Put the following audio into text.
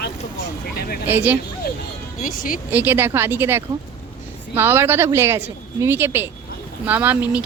এই যে একে দেখো, আদিকে দেখো, মা বাবার কথা ভুলে গেছে মিমিকে পেয়ে। মামা মিমি।